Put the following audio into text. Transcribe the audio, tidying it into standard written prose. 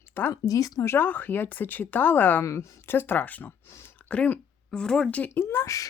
Там дійсно жах, я це читала, це страшно. Крим вроді і наш.